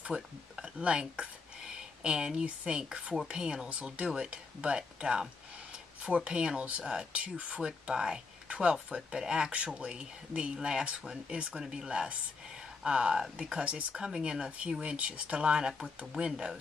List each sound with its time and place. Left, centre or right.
0.0 s speech: right
4.0 s speech: centre